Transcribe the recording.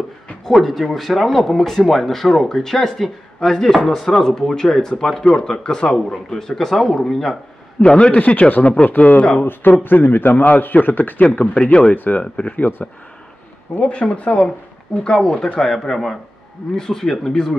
Ходите вы все равно по максимально широкой части, а здесь у нас сразу получается подперто косауром. То есть, а косаур у меня... Да, но это сейчас она просто, да, с струбцинами там, а все же это к стенкам приделается, пришьется. В общем и целом, у кого такая прямо несусветно безвыходная.